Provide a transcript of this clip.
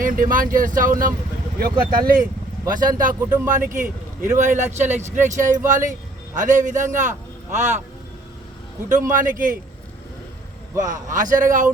మేము డిమాండ్ చేస్తూ ఉన్నాం. ఈ యొక్క తల్లి వసంత కుటుంబానికి 20 లక్షల ఎక్స్గ్రేషియా ఇవ్వాలి. అదేవిధంగా ఆ కుటుంబానికి ఆసరగా.